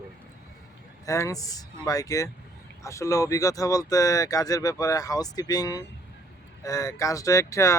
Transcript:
Thanks ভাইকে। আসলে অভিজ্ঞতা বলতে কাজের ব্যাপারে হাউসকিপিং কাজটা একটা।